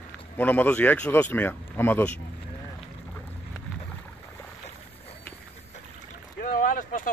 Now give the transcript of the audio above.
Μόνο άμα δώσει για έξω, δώσ' τη μία. Άμα δώσει. Κοίτα ο άλλος πώς το